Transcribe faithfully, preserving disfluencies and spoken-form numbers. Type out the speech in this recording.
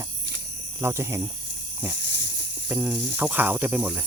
เราจะเห็นเนี่ย เป็นขาวๆเต็มไปหมดเลย